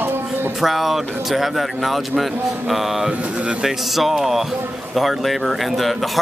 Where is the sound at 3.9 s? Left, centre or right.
Centre.